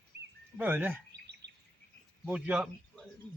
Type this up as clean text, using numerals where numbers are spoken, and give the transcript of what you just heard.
Böyle.